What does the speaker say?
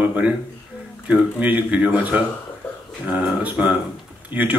पनि त्यो म्युजिक भिडियोमा छ, उसमा युट्युब।